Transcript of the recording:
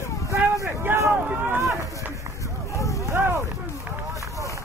Bravo, bre! Bravo!